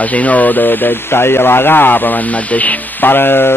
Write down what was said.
Se no te taglio la capa, mannaggia, spara.